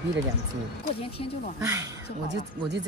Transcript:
闭了两株。过几天天就暖了。哎，我就。